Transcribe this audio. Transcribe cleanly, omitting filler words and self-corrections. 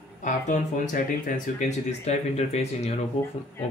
After on phone setting friends, you can see this type interface in your Oppo.